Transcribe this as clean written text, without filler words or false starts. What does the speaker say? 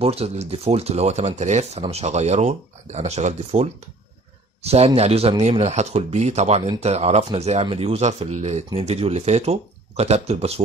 Port ال default اللي هو 8000، أنا مش هغيره، أنا شغال default. سألني على ال username اللي أنا هدخل بيه، طبعا انت عرفنا إزاي اعمل user في الاثنين فيديو اللي فاتوا، وكتبت ال password.